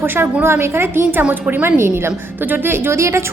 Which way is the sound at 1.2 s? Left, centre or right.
Right.